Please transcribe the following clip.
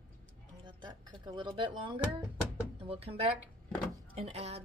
And let that cook a little bit longer, and we'll come back and add.